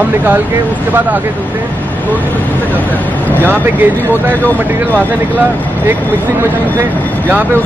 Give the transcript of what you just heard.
हम निकाल के उसके बाद आगे चलते हैं, जो मशीन से जाता है। यहाँ पे गेजिंग होता है, जो मटेरियल वहाँ से निकला एक मिक्सिंग मशीन से, यहाँ पे।